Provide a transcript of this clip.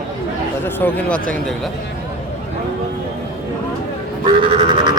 আচ্ছা, শৌখিন বাচ্চা কিন্তু এগুলো।